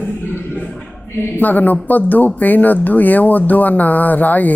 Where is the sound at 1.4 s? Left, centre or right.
Left.